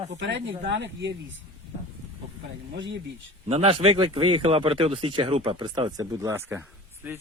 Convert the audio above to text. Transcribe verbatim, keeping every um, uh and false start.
Попередніх даних є вісім. По попереднім, може, є більше. На наш виклик виїхала оперативно-слідча група. Представте, будь ласка.